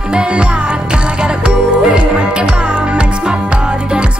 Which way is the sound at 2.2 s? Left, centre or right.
Right.